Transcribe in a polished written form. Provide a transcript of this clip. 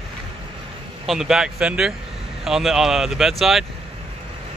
On the back fender, on the bedside.